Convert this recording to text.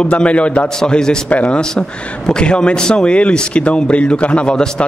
Da melhor idade, Sorriso e Esperança, porque realmente são eles que dão o brilho do carnaval da cidade.